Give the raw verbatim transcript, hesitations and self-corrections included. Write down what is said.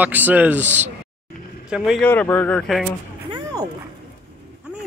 Boxes. Can we go to Burger King? No. I mean,